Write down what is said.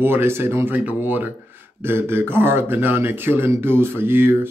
Water, they say don't drink the water. The guards been down there killing dudes for years.